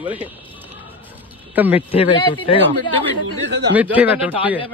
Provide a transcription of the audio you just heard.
तो मिट्टी पे टूटेगा, मिट्टी पे टूटी है।